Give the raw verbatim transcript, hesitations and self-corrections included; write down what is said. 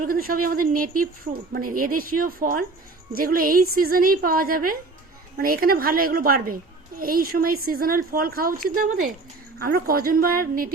কিন্তু সবই আমাদের নেটিভ ফ্রুট, মানে এদেশীয় ফল, যেগুলো এই সিজনেই পাওয়া যাবে। মানে এখানে ভালো এগুলো বাড়বে। এই সময় সিজনাল ফল খাওয়া উচিত না আমাদের? আমরা কজন বার নেটিভ।